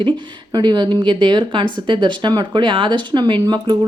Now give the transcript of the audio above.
ನೋಡಿ, ಇವಾಗ ನಿಮಗೆ ದೇವ್ರು ಕಾಣಿಸುತ್ತೆ, ದರ್ಶನ ಮಾಡ್ಕೊಳ್ಳಿ. ಆದಷ್ಟು ನಮ್ಮ ಹೆಣ್ಮಕ್ಳುಗಳು.